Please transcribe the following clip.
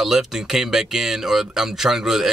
I left and came back in, or I'm trying to go to the